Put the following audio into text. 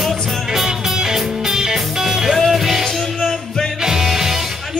Time. Well, I need your love, baby. I